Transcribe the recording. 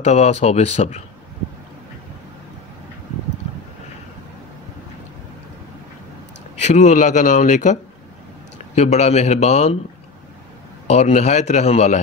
तवासौ बिस्सब्र। शुरू अल्लाह का नाम लेकर जो बड़ा मेहरबान और नहायत रहम वाला है।